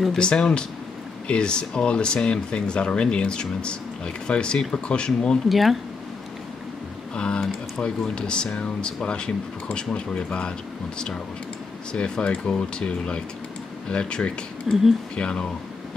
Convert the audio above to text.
The sound is all the same things that are in the instruments. Like if I see percussion one, and if I go into sounds, well actually percussion one is probably a bad one to start with. Say if I go to like electric piano.